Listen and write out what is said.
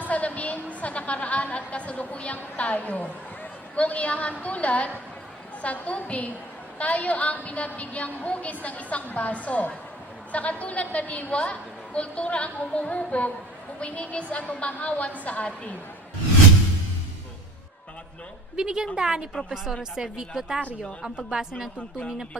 Salamin sa nakaraan at kasalukuyang tayo. Kung ihahantulad sa tubig, tayo ang binabigyang hugis ng isang baso. Sa katulad na diwa, kultura ang humuhubog, humihigis at humahawan sa atin. Binigyang daan ni Propesor Jose V. Clotario ang pagbasa ng tuntunin ng